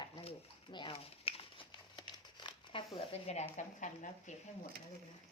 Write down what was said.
นะลูกไม่เอา ถ้าเผื่อเป็นกระดาษสำคัญแล้วเก็บให้หมดนะลูกนะ